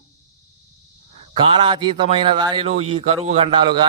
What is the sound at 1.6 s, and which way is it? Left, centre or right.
A man's voice, centre.